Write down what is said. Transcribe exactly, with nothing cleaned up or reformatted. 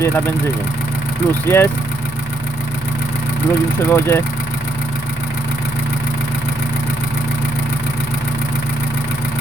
Na benzynie. Plus jest. W drugim przewodzie.